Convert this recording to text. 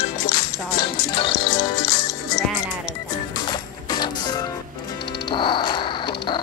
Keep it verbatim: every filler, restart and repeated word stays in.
Sorry. Ran out of time.